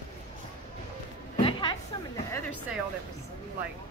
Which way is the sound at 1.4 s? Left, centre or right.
Centre.